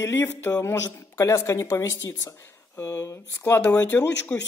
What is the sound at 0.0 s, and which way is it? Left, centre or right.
Speech, left.